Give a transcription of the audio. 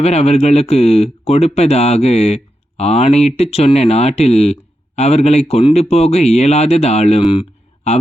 அவர்களுக்கு கொடுப்பதாக ஆணையிட்டுச் சொன்ன நாட்டில் அவர்களை கொண்டு போக இயலாததாலும்.